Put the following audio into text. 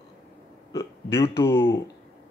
Due to